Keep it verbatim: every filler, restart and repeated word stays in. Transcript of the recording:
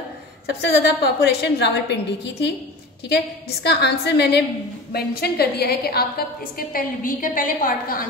सबसे ज़्यादा पॉपुलेशन रावलपिंडी की थी, ठीक है, जिसका आंसर मैंने मेंशन कर दिया है कि आपका इसके पहले बी के पहले पार्ट का।